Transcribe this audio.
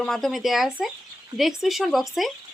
মাধ্যমে দেওয়া আছে ডেসক্রিপশন বক্সে।